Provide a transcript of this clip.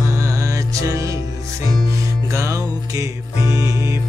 आंचल से गाँव के।